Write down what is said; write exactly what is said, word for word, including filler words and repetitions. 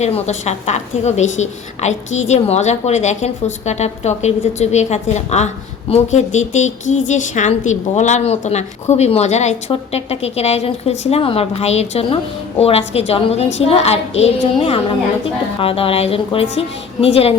মতো স্বাদ, তার থেকেও বেশি। আর কি যে মজা করে দেখেন ফুচকাটা টকের ভিতর চুবিয়ে খাচ্ছিলাম, আহ মুখে দিতেই কি যে শান্তি বলার মতো না, খুবই মজার। আর ছোট্ট একটা কেকের আয়োজন করেছিলাম আমার ভাইয়ের জন্য, ওর আজকে জন্মদিন ছিল, আর এর জন্য আমরা মূলত একটু খাওয়া দাওয়ার আয়োজন করেছি নিজেরা।